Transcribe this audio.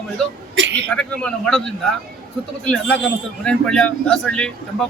ಇದು. ಈ ಕಾರ್ಯಕ್ರಮವನ್ನು ಮಾಡೋದ್ರಿಂದ ಸುತ್ತಮುತ್ತಲಿನ ಎಲ್ಲ ಗ್ರಾಮಸ್ಥರು, ಮನೇನಪಾಳ್ಯ, ದಾಸಹಳ್ಳಿ, ಕೆಂಬ.